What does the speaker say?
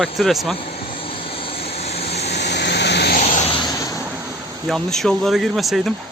Bıraktı resmen. Yanlış yollara girmeseydim.